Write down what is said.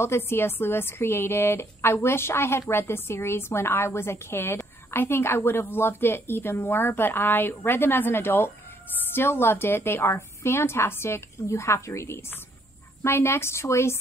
That C.S. Lewis created. I wish I had read this series when I was a kid. I think I would have loved it even more, but I read them as an adult, still loved it. They are fantastic. You have to read these. My next choice